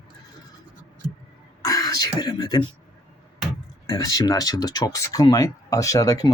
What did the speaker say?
Çeviremedim. Evet, şimdi açıldı. Çok sıkılmayın. Aşağıdaki